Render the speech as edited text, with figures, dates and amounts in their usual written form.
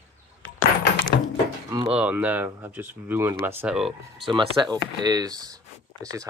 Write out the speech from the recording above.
Oh no, I've just ruined my setup. So my setup is, this is